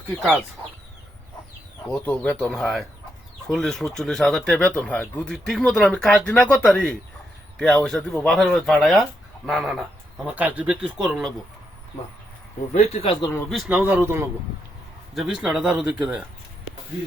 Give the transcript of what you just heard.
কি কাজ, কত বেতন হয়, 40-45 হাজার টাকা বেতন হয়। যদি ঠিক মতন আমি কাজ না করতারি, টিয়া পয়সা দিব বাপের বাড়ি ভাড়ায়া। না না না, আমার কাজটি ব্যক্তি করন লাগবো না, ও ব্যক্তি কাজ করবো। বিছনাও ঝাড়ু তো লাগবো, যে বিছনাটা ঝাড়ু দেখতে দেয়।